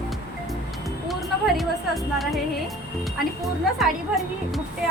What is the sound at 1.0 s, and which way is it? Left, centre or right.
Speech, centre.